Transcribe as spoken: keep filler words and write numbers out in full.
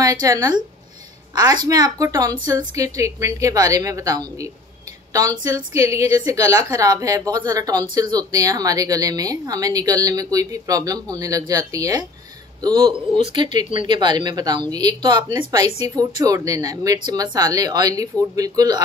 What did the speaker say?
My channel. आज मैं आपको टॉन्सिल्स के ट्रीटमेंट के बारे में बताऊंगी। टॉन्सिल्स के लिए जैसे गला खराब है, बहुत ज़्यादा टॉन्सिल्स होते हैं हमारे गले में, हमें निगलने में कोई भी प्रॉब्लम होने लग जाती है, तो उसके ट्रीटमेंट के बारे में बताऊंगी। एक तो आपने स्पाइसी फूड छोड़ देना है, मिर्च मसाले, ऑयली फूड बिल्कुल।